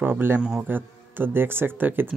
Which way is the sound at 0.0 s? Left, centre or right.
Right.